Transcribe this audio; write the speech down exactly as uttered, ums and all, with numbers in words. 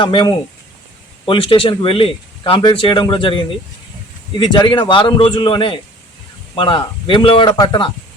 మేము పోలీస్ స్టేషన్కి వెళ్ళి కంప్లైంట్ చేయడం కూడా జరిగింది. ఇది జరిగిన వారం రోజుల్లోనే మన వేములవాడ పట్టణ.